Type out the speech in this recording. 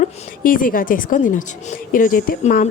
ఈజీగా చేసుకొని తినొచ్చు. ఈరోజైతే మామిడి.